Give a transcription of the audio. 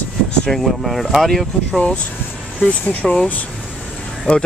Steering wheel mounted audio controls, cruise controls,